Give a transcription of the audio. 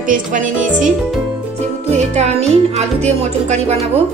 Paste বানিয়ে নিয়েছি। যেহেতু এটা আমি আলু দিয়ে মটন কারি বানাবো,